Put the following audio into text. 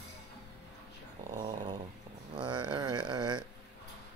Oh, alright, alright, alright.